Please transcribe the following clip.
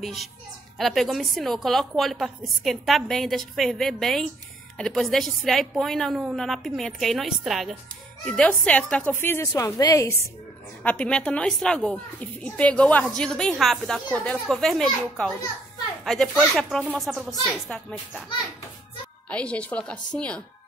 Bicho. Ela pegou e me ensinou, coloca o óleo pra esquentar bem, deixa ferver bem. Aí depois deixa esfriar e põe na pimenta, que aí não estraga. E deu certo, tá? Que eu fiz isso uma vez, a pimenta não estragou. E pegou o ardido bem rápido, a cor dela ficou vermelhinho o caldo. Aí depois já pronto, vou mostrar pra vocês, tá? Como é que tá. Aí, gente, colocar assim, ó.